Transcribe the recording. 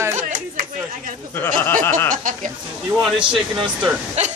He's like, wait, I got to put You want it shaken or stirred?